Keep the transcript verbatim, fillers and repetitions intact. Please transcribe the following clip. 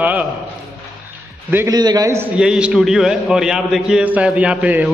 हाँ देख लीजिए गाइस, यही स्टूडियो है। और यहाँ पे देखिए शायद यहाँ पे।